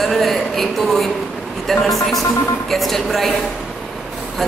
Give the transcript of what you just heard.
Sir, एक तो Gita nursery school, castle bright.